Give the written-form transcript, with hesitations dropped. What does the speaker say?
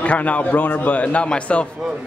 Carnal Broner, but not myself.